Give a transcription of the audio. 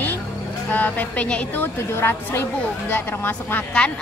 PP-nya itu 700.000, nggak termasuk makan.